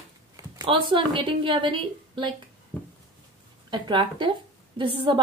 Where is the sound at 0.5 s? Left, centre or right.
Centre.